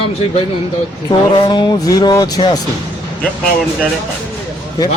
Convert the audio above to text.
નામ છે ભાઈનું અમદાવાદ? 94086. 51 4 51.